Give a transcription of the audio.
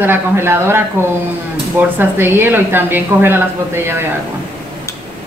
De la congeladora con bolsas de hielo y también congela las botellas de agua.